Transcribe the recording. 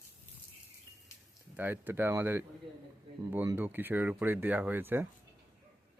দায়িত্বটা আমাদের বন্ধু কিশোরের উপরেই দেওয়া হয়েছে।